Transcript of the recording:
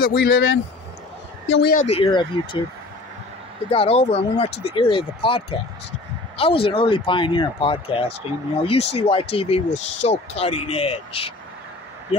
That we live in, you know, we had the era of YouTube. It got over and we went to the era of the podcast. I was an early pioneer in podcasting. You know, UCY TV was so cutting edge. You